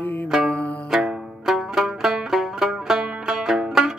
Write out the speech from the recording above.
(no speech)